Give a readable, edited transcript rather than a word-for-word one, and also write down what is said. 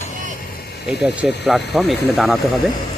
এইটা হচ্ছে প্ল্যাটফর্ম, এখানে দাঁড়াতে হবে।